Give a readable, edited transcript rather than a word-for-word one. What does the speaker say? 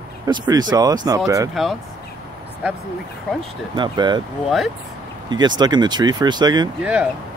That's pretty solid. That's not bad. 2 pounds. Just absolutely crunched it. Not bad. What? You get stuck in the tree for a second? Yeah.